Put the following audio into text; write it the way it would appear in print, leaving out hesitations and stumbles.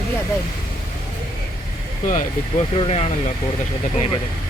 അതായിരിക്കും. ഇപ്പോൾ ബിഗ് ബോസിലൂടെയാണല്ലോ കൂടുതൽ ശ്രദ്ധ നേടിയത്.